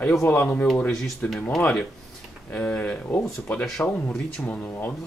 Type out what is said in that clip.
Aí eu vou lá no meu registro de memória, ou você pode achar um ritmo onde.